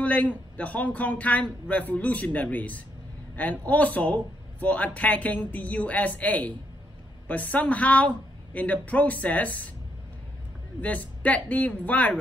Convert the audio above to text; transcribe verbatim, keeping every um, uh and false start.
Killing the Hong Kong Time revolutionaries and also for attacking the U S A. But somehow, in the process, this deadly virus.